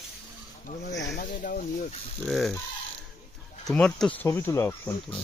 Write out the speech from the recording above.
তোমার তো ছবি তোলা অপশন তুমি।